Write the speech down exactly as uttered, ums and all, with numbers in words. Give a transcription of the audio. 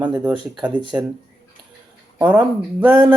দোয়া শিক্ষা দিচ্ছেন। রব্বানা।